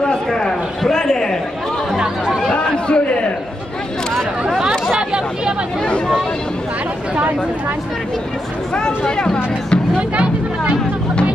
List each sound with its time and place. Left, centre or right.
0.3 s a man's voice: centre
2.5 s chatter: left
4.5 s chatter: centre
8.7 s speech: centre
9.9 s a sound: right